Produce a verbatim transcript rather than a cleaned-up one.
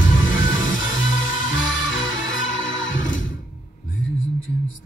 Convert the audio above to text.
Ladies and gents.